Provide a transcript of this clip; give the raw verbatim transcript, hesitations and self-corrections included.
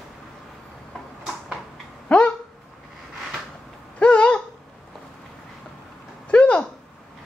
어? 태훈아! 태훈아!